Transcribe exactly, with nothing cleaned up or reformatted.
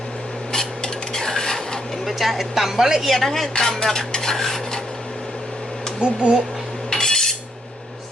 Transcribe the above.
เห็นปะจ๊ะไอ้ตำบ่ละเอียดนะคะตำแบบ บุบุ